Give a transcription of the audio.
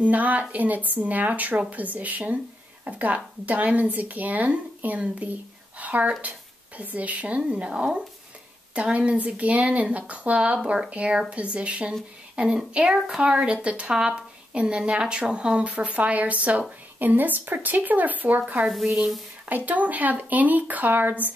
Not in its natural position. I've got diamonds again in the heart position. No. Diamonds again in the club or air position, and an air card at the top in the natural home for fire. So in this particular four-card reading, I don't have any cards.